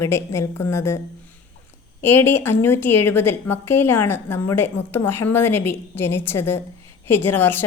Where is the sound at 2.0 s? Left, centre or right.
Centre.